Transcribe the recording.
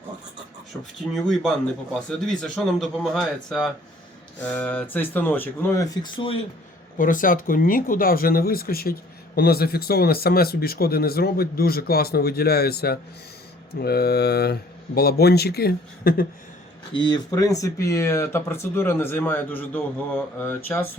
Щоб в тіньовий бан не попасти. От дивіться, що нам допомагає цей станочок. Воно його фіксує, поросятко нікуди вже не вискочить. Воно зафіксоване, саме собі шкоди не зробить. Дуже класно виділяються балабончики. І, в принципі, та процедура не займає дуже довго часу.